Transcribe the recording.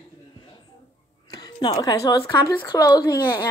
No, okay, so it's Compass Clothing and